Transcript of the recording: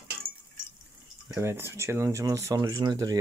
Evet, challenge'ımın sonucu nedir?